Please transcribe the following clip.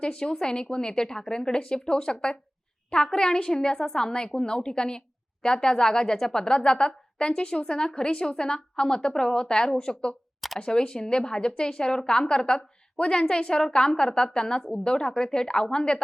शिवसैनिक व नेते ठाकरेंकडे शिफ्ट होऊ शकतात. ठाकरे आणि शिंदे असा सामना एकूण 9 ठिकाणी आहे. त्या त्या जागा ज्याच्या पदरात जातात त्यांची शिवसेना खरी शिवसेना हा मतप्रवाह तयार होऊ शकतो. अशावेळी शिंदे भाजपच्या इशाऱ्यावर काम करतात व ज्यांच्या इशाऱ्यावर काम करतात त्यांनाच उद्धव ठाकरे थेट आव्हान देतात.